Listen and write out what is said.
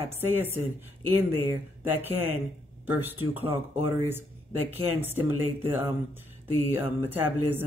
Capsaicin in there that can burst through clogged arteries, that can stimulate the metabolism.